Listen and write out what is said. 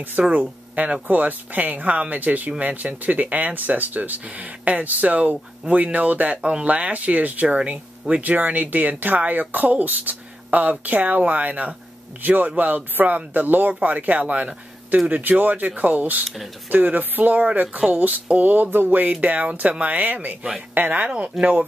Through, and of course paying homage, as you mentioned, to the ancestors. And so we know that on last year's journey, we journeyed the entire coast of Carolina, Georgia, well, from the lower part of Carolina through the Georgia coast, through the Florida coast, all the way down to Miami. Right. And I don't know if